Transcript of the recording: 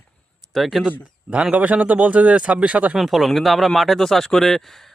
তাই কিন্তু ধান গবেষণা তো বলছে যে 26-27 মণ ফলন, কিন্তু আমরা মাঠে তো চাষ করে।